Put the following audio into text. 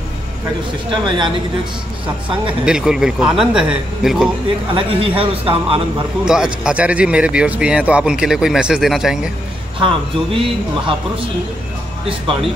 का जो सिस्टम है, यानी कि जो सत्संग है, बिल्कुल बिल्कुल, आनंद है, बिल्कुल, वो एक अलग ही है और उसका हम आनंद भरपूर। तो आचार्य जी, मेरे व्यूअर्स भी हैं, तो आप उनके लिए कोई मैसेज देना चाहेंगे? हाँ, जो भी महापुरुष इस वाणी।